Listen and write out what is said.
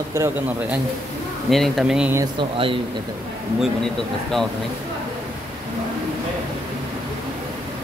Creo que nos regañen. Miren, también en esto hay muy bonitos pescados también.